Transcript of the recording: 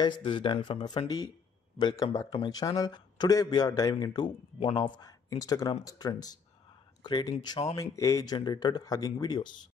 Guys, this is Daniel from FND. Welcome back to my channel. Today we are diving into one of Instagram trends, creating charming AI generated hugging videos.